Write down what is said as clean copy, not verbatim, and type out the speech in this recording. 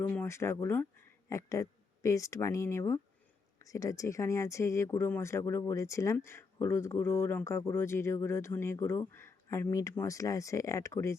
মশলাগুলো একটা পেস্ট বানিয়ে নেব। সেটা হচ্ছে এখানে আছে যে গুঁড়ো মশলাগুলো বলেছিলাম, হলুদ গুঁড়ো, লঙ্কা গুঁড়ো, জিরে গুঁড়ো, ধনে গুঁড়ো আর মিট মশলা আছে অ্যাড করেছি।